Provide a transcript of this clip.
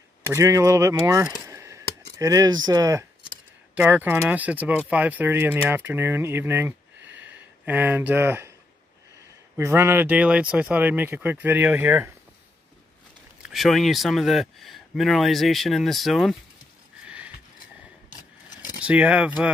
We're doing a little bit more. It is dark on us. It's about 5:30 in the afternoon, evening, and we've run out of daylight, so I thought I'd make a quick video here showing you some of the mineralization in this zone. So you have